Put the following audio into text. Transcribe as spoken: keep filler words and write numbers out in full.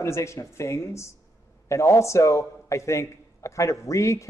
Weaponization of things, and also, I think, a kind of re.